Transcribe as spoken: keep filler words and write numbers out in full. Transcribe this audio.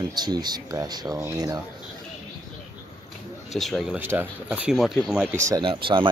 Too special, you know. Just regular stuff. A few more people might be setting up, so I might.